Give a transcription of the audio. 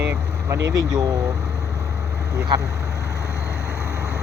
วันนี้วิ่งอยู่ กี่คัน?